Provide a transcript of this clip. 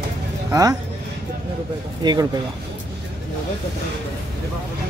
हाँ, कितने रुपए का? 1 रुपये का।